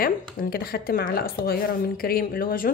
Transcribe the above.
أنا كده خدت معلقه صغيرة من كريم اللي هو.